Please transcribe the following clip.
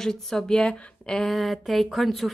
Sobie tej końcówki.